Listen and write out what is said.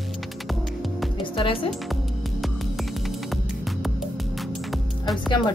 इस तरह से। अब इसके हम